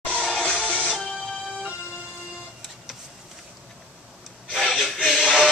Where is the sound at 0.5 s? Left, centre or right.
Left.